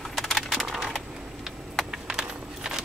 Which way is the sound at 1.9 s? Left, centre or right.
Centre.